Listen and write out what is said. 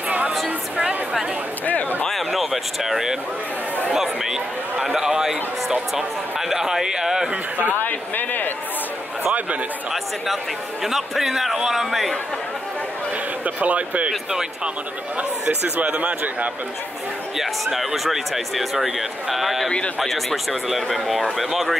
Options for everybody. Yeah, I am not vegetarian. Love meat, and I stop Tom. And I 5 minutes. 5 minutes. Tom. I said nothing. You're not putting that one on me. The polite pig. Just throwing Tom under the bus. This is where the magic happens. Yes, no, it was really tasty. It was very good. I just wish there was a little bit more of it. Margaritas.